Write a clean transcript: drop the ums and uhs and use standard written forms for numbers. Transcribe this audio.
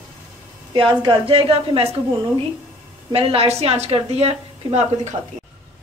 प्याज गल जाएगा, फिर मैं इसको भूनूंगी। मैंने लाइट सी आंच कर दी है, फिर मैं आपको दिखाती हूँ।